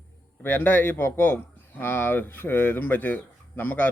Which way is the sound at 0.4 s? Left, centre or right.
Left.